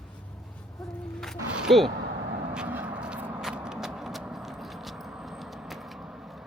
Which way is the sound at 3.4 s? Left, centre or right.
Centre.